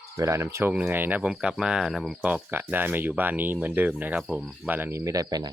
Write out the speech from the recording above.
เวลานำโชคเหนื่อยนะผมกลับมานะผมก็ได้มาอยู่บ้านนี้เหมือนเดิมนะครับผมบ้านหลังนี้ไม่ได้ไปไหน